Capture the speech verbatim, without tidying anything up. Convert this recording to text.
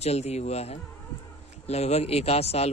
जल्द ही हुआ है, लगभग एक आध साल।